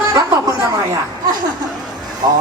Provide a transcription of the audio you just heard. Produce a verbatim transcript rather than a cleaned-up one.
แล้วตบมือทำไมอ่ะ อ๋อ